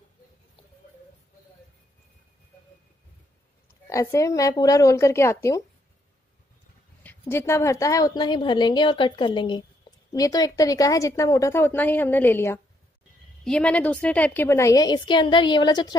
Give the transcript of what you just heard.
ऐसे मैं पूरा रोल करके आती हूँ। जितना भरता है उतना ही भर लेंगे और कट कर लेंगे। ये तो एक तरीका है, जितना मोटा था उतना ही हमने ले लिया। ये मैंने दूसरे टाइप की बनाई है। इसके अंदर ये वाला जो